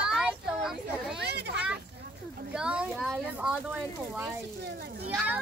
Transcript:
Yeah, I live all the way in Hawaii.